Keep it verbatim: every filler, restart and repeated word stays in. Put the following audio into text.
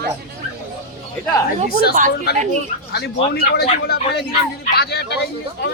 বিশ্বাস করুন, খালি বউ- খালি বউনি করেছি বলে আপনাকে দিলাম, যদি পাঁচ হাজার টাকা জিনিস।